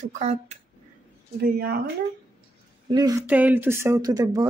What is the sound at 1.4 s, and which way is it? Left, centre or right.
Speech, right.